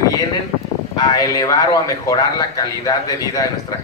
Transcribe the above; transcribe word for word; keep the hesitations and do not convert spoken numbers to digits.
Vienen a elevar o a mejorar la calidad de vida de nuestra gente.